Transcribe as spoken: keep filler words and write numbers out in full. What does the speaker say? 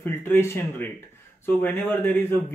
Filtration rate. So whenever there is a